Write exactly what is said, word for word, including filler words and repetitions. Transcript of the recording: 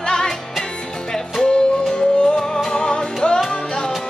Like this before. No, no.